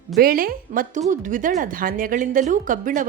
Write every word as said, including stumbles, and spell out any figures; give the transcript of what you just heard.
ಬೇಳೆ ಮತ್ತು ದ್ವಿದಳ ಧಾನ್ಯಗಳಿಂದಲೂ ಕಬ್ಬಿಣ.